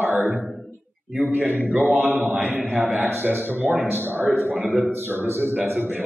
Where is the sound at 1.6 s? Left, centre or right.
Right.